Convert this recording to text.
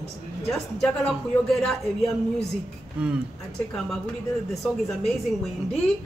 Just njagala kuyogera ebya music. Ate kambabulire, the song is amazing, wendi.